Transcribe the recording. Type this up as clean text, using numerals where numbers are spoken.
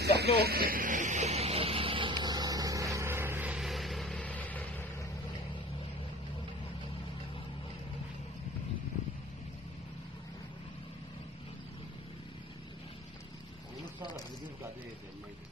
أنا نفسي اعرف اللي بيفقع ده.